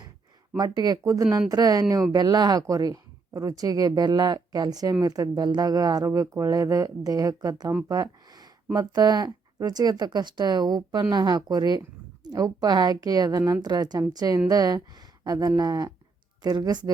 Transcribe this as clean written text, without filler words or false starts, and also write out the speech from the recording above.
ಮಟ್ಟಿಗೆ ಕುದ್ದ ನಂತರ ನೀವು ಬೆಲ್ಲ ಹಾಕೋರಿ. ರುಚಿಗೆ ಬೆಲ್ಲ, ಕ್ಯಾಲ್ಸಿಯಮ್ ಇರ್ತೈತೆ ಬೆಲ್ಲದಾಗ, ಆರೋಗ್ಯಕ್ಕೆ ಒಳ್ಳೆಯದು, ದೇಹಕ್ಕೆ ತಂಪು. ಮತ್ತು ರುಚಿಗೆ ತಕ್ಕಷ್ಟು ಉಪ್ಪನ್ನು ಹಾಕೋರಿ. ಉಪ್ಪು ಹಾಕಿ ಅದ ನಂತರ ಚಮಚೆಯಿಂದ ಅದನ್ನು ತಿರ್ಗಿಸ್ಬೇಕು.